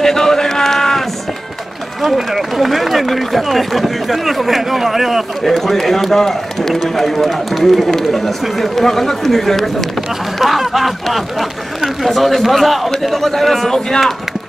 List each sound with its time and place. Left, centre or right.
0.0 s a sound: centre
2.0 s a man's voice: centre
5.4 s a man's voice: centre
10.4 s a man's voice: centre